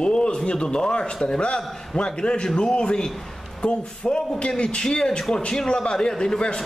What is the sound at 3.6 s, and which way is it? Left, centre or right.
A man's voice, left.